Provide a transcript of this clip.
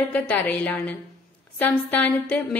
തറയിലാണ്. സംസ്ഥാനത്ത്.